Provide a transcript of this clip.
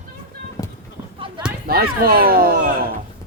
Nice 컷.